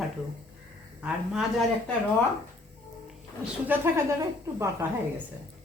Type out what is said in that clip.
হাঁটু আর মাজার একটা রগ সোজা থাকা জায়গায় একটু বাঁকা হয়ে গেছে।